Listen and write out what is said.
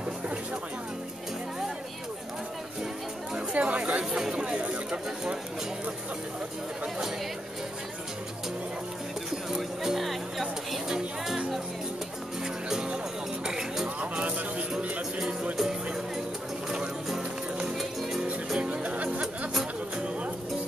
C'est vrai.